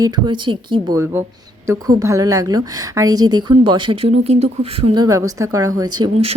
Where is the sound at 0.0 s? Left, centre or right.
Centre.